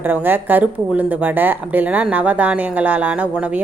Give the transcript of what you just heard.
கருப்பு உளுந்து வடை, அப்படி இல்லைன்னா நவதானியங்களாலான உணவையும்.